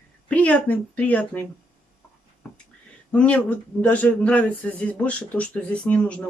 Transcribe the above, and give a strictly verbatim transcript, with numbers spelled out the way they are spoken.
Приятный, приятный. Но мне вот даже нравится здесь больше то, что здесь не нужно.